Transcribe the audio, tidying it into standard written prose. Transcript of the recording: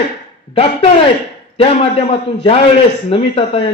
Doctor आहेत. त्या माध्यमातून ज्या वेळेस नमिता.